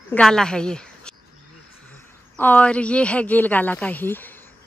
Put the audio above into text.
गाला है ये, और ये है गेल गाला का ही।